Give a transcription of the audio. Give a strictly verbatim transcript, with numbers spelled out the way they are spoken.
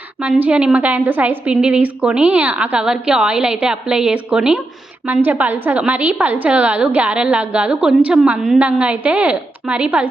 మంచిగా నిమ్మకాయ అంత సైజ్ పిండి తీసుకొని ఆ కవర్కి ఆయిల్ అయితే అప్లై చేసుకొని మంచిగా పల్చగా, మరీ పల్చగా కాదు, గారెల్లాగా కాదు, కొంచెం మందంగా అయితే, మరీ పల్చ.